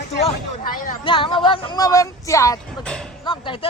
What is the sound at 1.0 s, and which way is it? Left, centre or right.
Speech, centre.